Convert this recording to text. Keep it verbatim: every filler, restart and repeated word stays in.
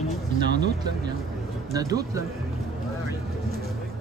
Il y en a un autre là, bien. Il y en a d'autres là. Ah oui.